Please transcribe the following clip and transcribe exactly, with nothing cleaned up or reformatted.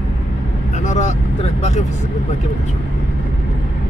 أنا راه الطريق باقي في الزبل كما كتشوف.